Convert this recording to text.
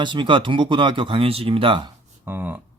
안녕하십니까. 동북고등학교 강현식입니다.